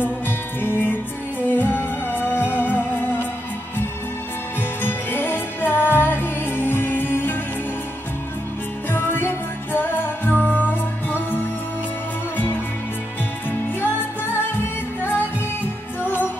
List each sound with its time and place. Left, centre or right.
0.6 s music: left
4.8 s music: left
8.9 s music: left
13.5 s music: left
15.0 s music: left